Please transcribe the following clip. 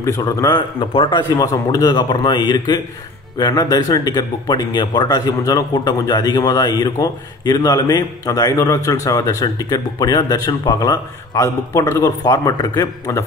எப்படி சொல்கிறதுனா, இந்த புரட்டாசி மாதம் முடிஞ்சதுக்கப்புறம் தான் இருக்குது. வேணால் தரிசன டிக்கெட் புக் பண்ணிங்க. புரட்டாசி முடிஞ்சாலும் கூட்டம் கொஞ்சம் அதிகமாக தான் இருக்கும். இருந்தாலுமே அந்த 500 ரூபா சேவை தரிசன டிக்கெட் புக் பண்ணினா தரிசனம் பார்க்கலாம். அது புக் பண்ணுறதுக்கு ஒரு ஃபார்மேட் இருக்குது. அந்த